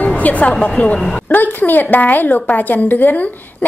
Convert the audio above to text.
ជាតិសាសន៍របស់ខ្លួន។ ដូចគ្នាដែរ លោកប៉ាច័ន្ទរឿន។